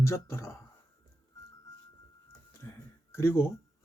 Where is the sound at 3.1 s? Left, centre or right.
Left.